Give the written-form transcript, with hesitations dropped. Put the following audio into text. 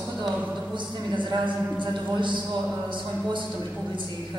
Dopustite mi da izrazim zadovoljstvo svojim posjetom Republici.